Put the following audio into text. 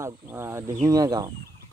দিহিঙীয়া গাঁও।